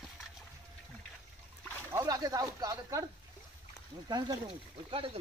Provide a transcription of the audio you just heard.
और आगे जाओ, आगे काट। काट। काट।